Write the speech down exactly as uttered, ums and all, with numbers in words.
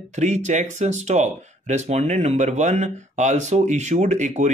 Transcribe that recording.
three cheques. Stop. Respondent number one also issued a.